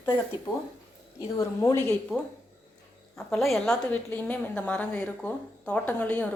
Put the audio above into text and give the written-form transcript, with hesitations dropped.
ரத்தகத்தி பூ இது ஒரு மூலிகை பூ. அப்போல்லாம் எல்லாத்து வீட்லேயுமே இந்த மரங்க இருக்கும், தோட்டங்களையும்.